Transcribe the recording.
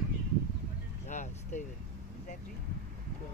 Nah, stay there. Is that it?